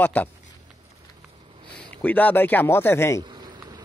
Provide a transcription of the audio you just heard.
Cuidado aí que a moto vem.